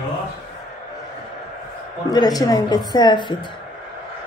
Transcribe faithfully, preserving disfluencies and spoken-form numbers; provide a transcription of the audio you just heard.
Gyere, csináljunk egy selfit.